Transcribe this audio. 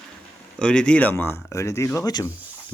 Öyle değil ama. Öyle değil babacığım.